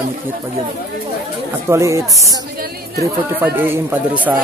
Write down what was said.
Ngit pa gyud. Actually, it's 3:45 AM pa diri sa.